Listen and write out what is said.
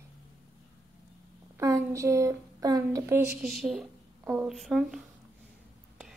Bence ben de 5 kişi olsun.